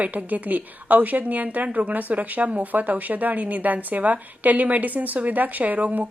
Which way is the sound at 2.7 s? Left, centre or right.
Right.